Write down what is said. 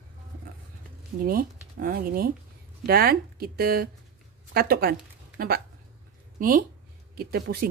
Gini, gini. Dan kita katupkan. Nampak? Ni kita pusing.